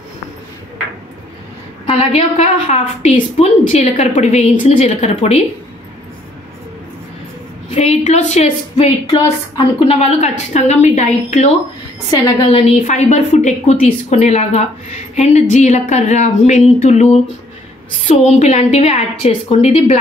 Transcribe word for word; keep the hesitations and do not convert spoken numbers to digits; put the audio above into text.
అలాగే ఒక half tea spoon జీలకర్ర పొడి, వేయించిన జీలకర్ర పొడి. వెయిట్ లాస్ చేసి వెయిట్ లాస్ అనుకున్న వాళ్ళు ఖచ్చితంగా మీ డైట్లో శనగలని, ఫైబర్ ఫుడ్ ఎక్కువ తీసుకునేలాగా అండ్ జీలకర్ర, మెంతులు, సోంపు ఇలాంటివి యాడ్ చేసుకోండి. ఇది బ్లాక్.